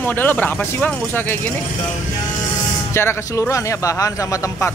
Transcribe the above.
Modalnya berapa sih Bang usaha kayak gini? Modalnya secara keseluruhan ya, bahan sama tempat.